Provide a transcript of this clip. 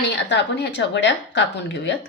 आणि आता आपण ह्याच्या वड्या कापून घेऊयात.